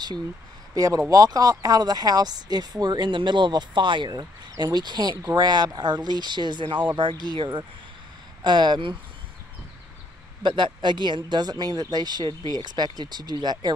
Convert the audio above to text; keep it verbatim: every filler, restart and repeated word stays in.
To be able to walk out of the house if we're in the middle of a fire and we can't grab our leashes and all of our gear. Um, but that, again, doesn't mean that they should be expected to do that every